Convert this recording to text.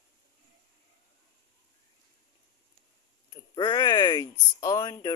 The birds on the